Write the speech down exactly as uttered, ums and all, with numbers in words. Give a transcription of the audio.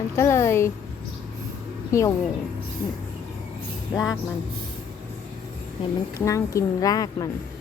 มันก็เลย เหี่ยว รากมัน เห็นมันนั่งกินรากมัน